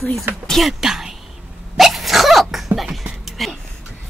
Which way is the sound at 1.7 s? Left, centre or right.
Centre.